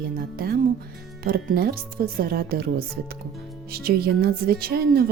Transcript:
На тему «Партнерство заради розвитку», що є надзвичайно